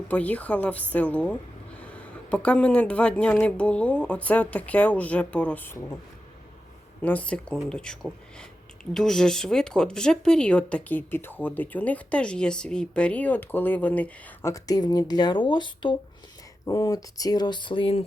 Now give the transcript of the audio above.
Поїхала в село. Поки мене 2 дня не було, оце таке вже поросло. На секундочку. Дуже швидко, от вже період такий підходить. У них теж є свій період, коли вони активні для росту. От ці рослинки.